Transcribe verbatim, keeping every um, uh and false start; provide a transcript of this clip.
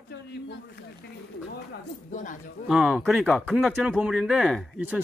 이건 아니고. 어, 그러니까 극락전은 보물인데 이천.